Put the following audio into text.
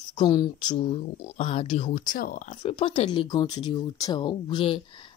Gone to the hotel, have reportedly gone to the hotel where